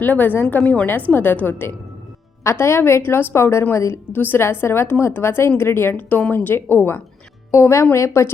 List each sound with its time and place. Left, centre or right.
0.0 s a woman's voice: left
2.4 s a woman's voice: left
4.1 s a woman's voice: left